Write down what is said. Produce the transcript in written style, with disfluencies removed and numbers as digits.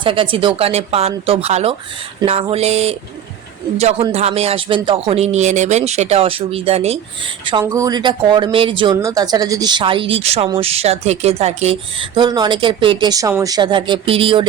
কাছাকাছি দোকানে পান তো ভালো, না হলে যখন ধামে আসবেন তখনই নিয়ে নেবেন, সেটা অসুবিধা নেই। শঙ্খগুলিটা কর্মের জন্য। তাছাড়া যদি শারীরিক সমস্যা থেকে থাকে, ধরুন অনেকের পেটের সমস্যা থাকে, পিরিয়ডের।